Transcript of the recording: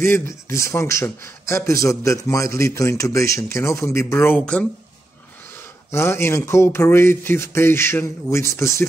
Dysfunction episode that might lead to intubation can often be broken in a cooperative patient with specific.